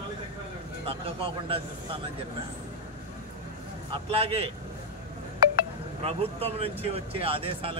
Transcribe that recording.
తగ్గకోకుండా చూస్తానని చెప్పాను. అట్లాగే ప్రభుత్వం నుంచి వచ్చే ఆదేశాల.